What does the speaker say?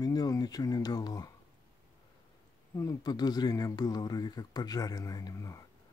Менял, ничего не дало. Ну, подозрение было вроде как поджаренное немного.